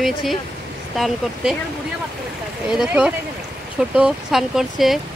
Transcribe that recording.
নেমেছি স্নান করতে। এই দেখো ছোট স্নান করছে।